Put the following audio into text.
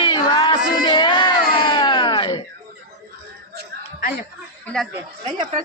વાસુદેવાય. આલ્યો, વિલાસબેન, લઈ લો.